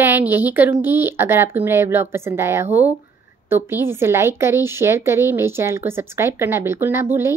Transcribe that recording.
And यही करूँगी। अगर आपको मेरा ये ब्लॉग पसंद आया हो तो प्लीज़ इसे लाइक करें, शेयर करें, मेरे चैनल को सब्सक्राइब करना बिल्कुल ना भूलें।